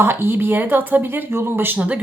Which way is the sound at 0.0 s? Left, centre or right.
Right.